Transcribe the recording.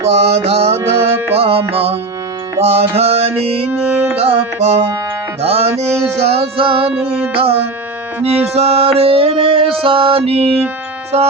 পা ধা ধা পা মা পা ধা নি নি ধা পা ধা নি সা সা নি ধা নি সা রে রে সা নি সা।